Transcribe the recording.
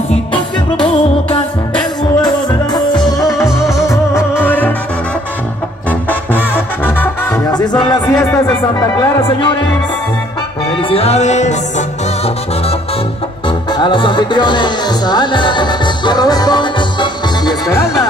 Ojitos que provocan el fuego del amor. Y así son las fiestas de Santa Clara, señores. Felicidades a los anfitriones, a Ana y a Roberto y Esmeralda.